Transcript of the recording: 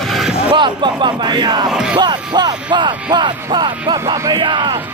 Pa pa pa pa ya. Pa pa pa pa pa pa pa pa ya.